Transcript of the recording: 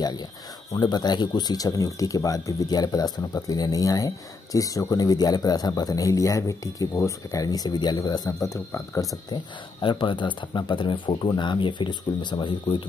गया। उन्होंने बताया कि कुछ शिक्षक नियुक्ति के बाद भी विद्यालय पदस्थापना पत्र लेने नहीं आए हैं। जिस शिक्षकों ने विद्यालय पदस्थापना पत्र नहीं लिया है वे टीके घोष अकेडमी से विद्यालय पदस्थापना पत्र प्राप्त कर सकते हैं। अगर पदस्थापना पत्र में फोटो, नाम या फिर स्कूल में संबंधित कोई